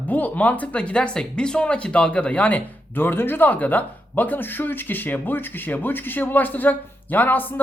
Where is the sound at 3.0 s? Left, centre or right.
Left.